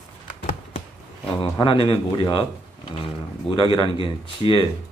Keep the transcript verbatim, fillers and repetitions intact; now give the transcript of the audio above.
어, 하나님의 모략, 어, 모략이라는 게 지혜.